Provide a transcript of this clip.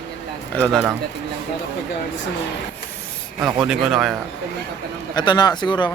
Ito na lang. Para pag gusto mo. Ano, kunin ko na kaya. Ito na, siguro.